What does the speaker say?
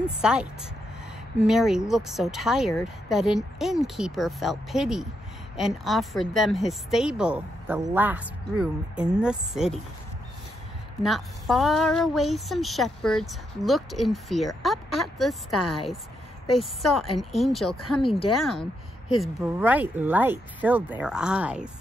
Sight. Mary looked so tired that an innkeeper felt pity and offered them his stable, the last room in the city. Not far away, some shepherds looked in fear up at the skies. They saw an angel coming down. His bright light filled their eyes.